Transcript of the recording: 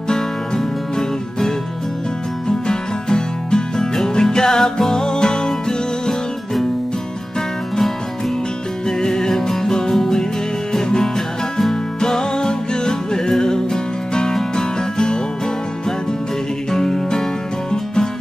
One good river. You know we got one good river, deep and ever flowing. We got one good river, all night and day.